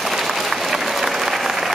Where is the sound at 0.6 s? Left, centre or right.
Centre.